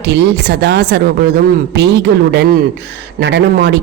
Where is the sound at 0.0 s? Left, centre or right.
Right.